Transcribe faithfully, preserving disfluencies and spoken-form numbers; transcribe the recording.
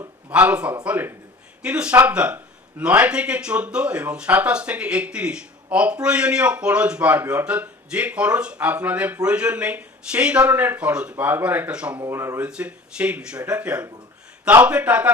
ভালো ফলাফল এনে দেবে। কিন্তু সাবধান, নয় থেকে চোদ্দ এবং সাতাশ থেকে একত্রিশ অপ্রয়োজনীয় খরচ বাড়বে, অর্থাৎ যে খরচ আপনাদের প্রয়োজন নেই সেই ধরনের খরচ বারবার একটা সম্ভাবনা রয়েছে, সেই বিষয়টা খেয়াল করুন। কাউকে টাকা